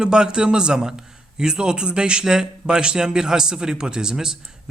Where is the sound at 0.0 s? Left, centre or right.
Right.